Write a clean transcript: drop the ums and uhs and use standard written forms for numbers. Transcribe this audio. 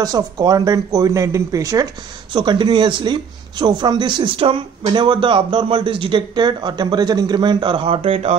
Of quarantine COVID-19 patient, so continuously. So from this system, whenever the abnormality is detected or temperature increment or heart rate or